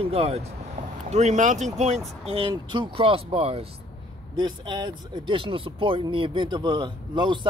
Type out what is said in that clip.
Guards, 3 mounting points and 2 crossbars. This adds additional support in the event of a low side.